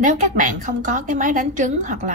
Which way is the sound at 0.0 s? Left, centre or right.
Centre.